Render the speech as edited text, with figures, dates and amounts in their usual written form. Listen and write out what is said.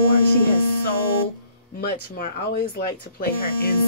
She has so much more. I always like to play her.